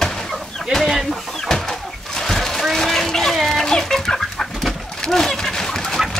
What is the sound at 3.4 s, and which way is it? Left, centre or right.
Chicken, centre.